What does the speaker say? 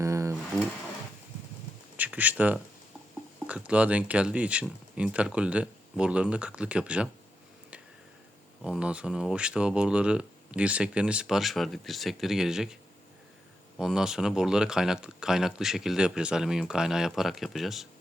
Bu çıkışta kırklığa denk geldiği için interkolde borularında kırklık yapacağım. Ondan sonra o işte o boruları dirseklerini sipariş verdik. Dirsekleri gelecek. Ondan sonra boruları kaynaklı şekilde yapacağız. Alüminyum kaynağı yaparak yapacağız.